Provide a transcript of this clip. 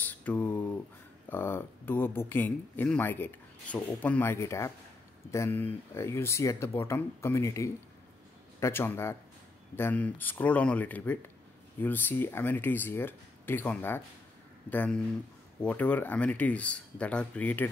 To do a booking in MyGate. So open MyGate app, then you'll see at the bottom community, touch on that, then scroll down a little bit, you'll see amenities here, click on that. Then whatever amenities that are created